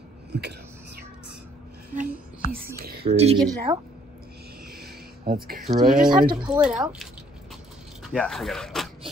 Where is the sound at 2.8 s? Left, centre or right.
Right.